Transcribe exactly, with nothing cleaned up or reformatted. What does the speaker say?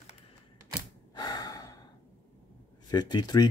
fifty-three.